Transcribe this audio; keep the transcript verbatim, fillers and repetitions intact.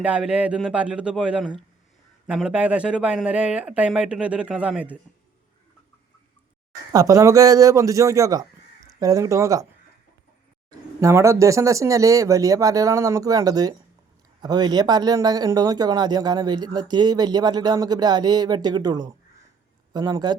രാവിലെ ഇതൊന്ന് പരലെടുത്ത് പോയതാണ്. നമ്മളിപ്പോൾ ഏകദേശം ഒരു പതിനൊന്നര ടൈം ആയിട്ടുണ്ട് ഇത് എടുക്കുന്ന സമയത്ത്. അപ്പോൾ നമുക്ക് ഇത് പൊന്തിച്ച് നോക്കി നോക്കാം, വല്ലതും കിട്ടുമോ നോക്കാം. നമ്മുടെ ഉദ്ദേശം എന്താ വെച്ച് കഴിഞ്ഞാൽ വലിയ പരലുകളാണ് നമുക്ക് വേണ്ടത്. അപ്പോൾ വലിയ പരൽ ഉണ്ടാ ഉണ്ടോ നോക്കി നോക്കണം ആദ്യം. കാരണം വലിയ ഇത്തിരി വലിയ പരലിട്ടാൽ നമുക്ക് ബ്രാല് വെട്ടി കിട്ടുള്ളൂ. അപ്പം നമുക്ക്.